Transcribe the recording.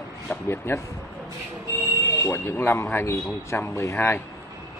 Đặc biệt nhất của những năm 2012.